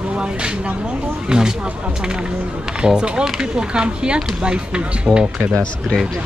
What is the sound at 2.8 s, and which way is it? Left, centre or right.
Speech, right.